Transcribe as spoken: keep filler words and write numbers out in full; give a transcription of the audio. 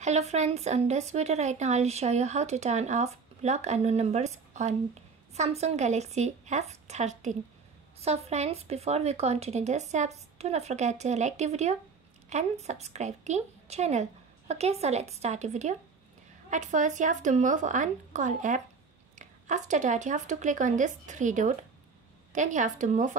Hello friends, on this video right now I'll show you how to turn off block unknown numbers on Samsung Galaxy F thirteen. So friends, before we continue the steps, do not forget to like the video and subscribe the channel. Okay, so let's start the video. At first you have to move on call app. After that you have to click on this three dot. Then you have to move